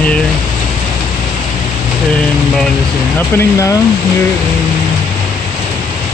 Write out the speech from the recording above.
Here in Baguio City. Happening now here in